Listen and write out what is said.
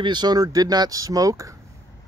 Previous owner did not smoke.